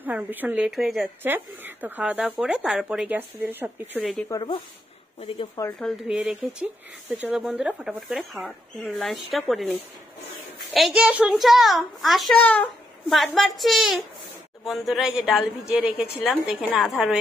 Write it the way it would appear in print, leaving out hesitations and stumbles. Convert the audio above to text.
কারণ ভীষণ লেট হয়ে যাচ্ছে। তো খাওয়া দাওয়া করে তারপরে গ্যাস দিয়ে সবকিছু রেডি করব। ওইদিকে ফল টল ধুয়ে রেখেছি। তো চলো বন্ধুরা, ফটাফট করে খাওয়া লাঞ্চটা করে নিই। এই যে শুনছো, আসো, ভাত বাড়ছি। বন্ধুরা, এই যে ডাল ভিজিয়ে রেখেছিলাম, তো এখানে আধা রয়ে।